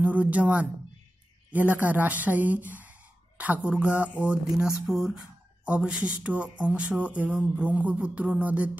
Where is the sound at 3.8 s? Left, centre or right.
Left.